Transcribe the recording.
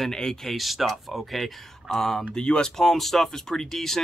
Than AK stuff, okay? The US Palm stuff is pretty decent.